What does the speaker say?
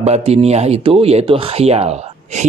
Batiniah itu yaitu khiyal.